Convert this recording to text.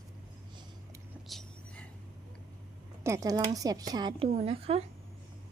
แต่จะลองเสียบชาร์จดูนะคะ